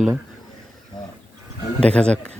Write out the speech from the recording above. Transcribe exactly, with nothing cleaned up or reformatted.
দেখা যাক।